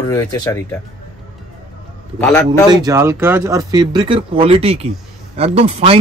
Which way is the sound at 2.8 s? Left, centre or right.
Centre.